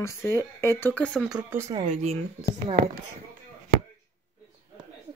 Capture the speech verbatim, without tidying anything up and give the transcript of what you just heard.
Се, е, тук съм пропуснал един, да знаете.